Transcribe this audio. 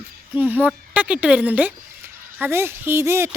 മുട്ടക്കിട്ട് വരുന്നുണ്ട്. അത് ഇത്.